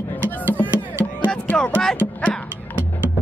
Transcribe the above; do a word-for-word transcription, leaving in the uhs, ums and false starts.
Let's go right now.